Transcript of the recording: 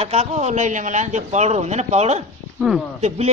अर्काको लैले मलाई त्यो पाउडर हुँदैन, पाउडर त्यो।